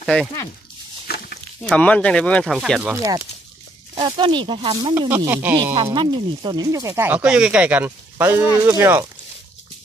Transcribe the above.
ใช่ นั่น นี่ ถ้ำมันจังได๋ บ่แม่นถ้ำเขียดบ่ ถ้ำเขียด เออ ตัวนี้ก็ถ้ำมันอยู่นี่ นี่ถ้ำมันอยู่นี่ ตัวนี้มันอยู่ใกล้ๆ เอา ก็อยู่ใกล้ๆ กัน ปื๊ด พี่น้อง